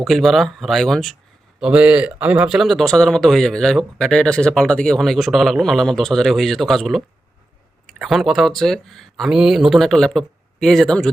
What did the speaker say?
উকিলপাড়া, রায়গঞ্জ। তবে আমি ভাবছিলাম যে 10,000-এর মধ্যে হয়ে যাবে। যাই হোক, ব্যাটারিটা শেষে পাল্টাতে গিয়ে ওখানে 2100 টাকা লাগলো, নাহলে আমার 10,000-এ হয়ে যেত কাজগুলো। এখন কথা হচ্ছে, আমি নতুন একটা ল্যাপটপ পেয়ে যেতাম।